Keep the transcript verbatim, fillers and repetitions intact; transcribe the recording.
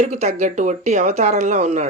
పేరుకు తగ్గట్టు ఒట్టి అవతారంలా ఉన్నాడు.